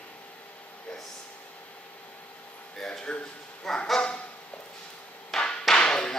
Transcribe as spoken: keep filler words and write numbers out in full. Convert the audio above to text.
Yes. Badger. Come on, up. Oh, you're not.